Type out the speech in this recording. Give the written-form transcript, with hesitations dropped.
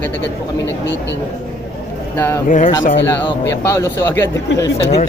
Agad-agad po kami nag-meeting na kasama sila, oh, Kuya Paolo. So agad nag-rehearsal din.